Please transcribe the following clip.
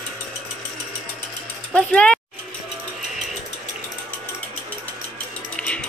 What's that?